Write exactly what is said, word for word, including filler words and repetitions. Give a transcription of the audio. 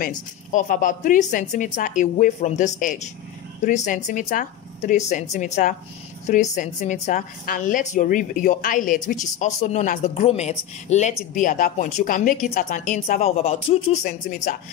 Of about three centimeter away from this edge. three centimeter, three centimeter, three centimeter, and let your rib, your eyelet, which is also known as the grommet, let it be at that point. You can make it at an interval of about two, two centimeter.